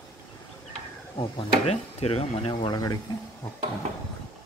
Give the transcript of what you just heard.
Open ಆದರೆ ತಿರ್ಗಾ ಮನೆ ಒಳಗಡೆಗೆ ಹೋಗ್ಬೋದು.